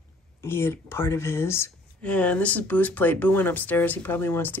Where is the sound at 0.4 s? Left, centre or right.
Centre.